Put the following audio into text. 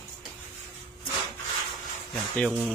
Yan, ito yung